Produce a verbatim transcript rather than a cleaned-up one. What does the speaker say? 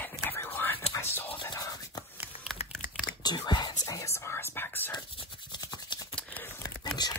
And everyone, I saw that um, Two Hands A S M R is back, so make sure